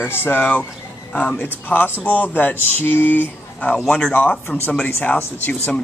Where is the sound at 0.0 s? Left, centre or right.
Left.